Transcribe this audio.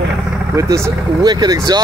With this wicked exhaust.